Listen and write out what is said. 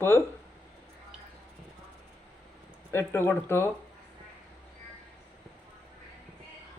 ഉപ്പ് ഇട്ട് കൊടുത്തു.